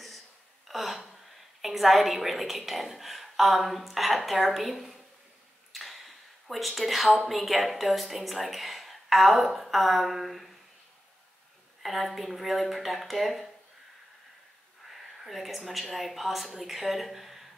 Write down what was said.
Anxiety really kicked in. I had therapy, which did help me get those things like out, and I've been really productive, or like as much as I possibly could.